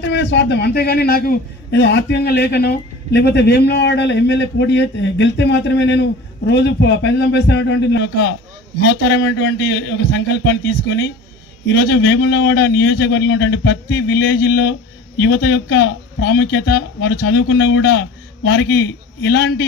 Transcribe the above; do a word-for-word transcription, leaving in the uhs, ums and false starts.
మాత్రమే స్వార్థం, అంతేగాని నాకు ఏదో ఆర్థికంగా లేకనో లేకపోతే వేములవాడలో ఎమ్మెల్యే పోటీ చేస్తే గెలిస్తే మాత్రమే నేను రోజు ప- పైసలు సంపాదిస్తున్నటువంటి ఒక మహత్తరమైనటువంటి ఒక సంకల్పాన్ని తీసుకొని ఈరోజు వేములవాడ నియోజకవర్గంలో ఉన్నటువంటి ప్రతి విలేజ్లో యువత యొక్క ప్రాముఖ్యత, వారు చదువుకున్నా కూడా వారికి ఎలాంటి.